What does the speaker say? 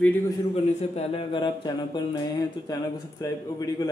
Video को शुरू करने से पहले अगर आप चैनल पर नए हैं तो चैनल को सब्सक्राइब और वीडियो को।